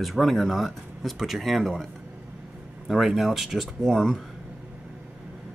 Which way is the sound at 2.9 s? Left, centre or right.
Centre.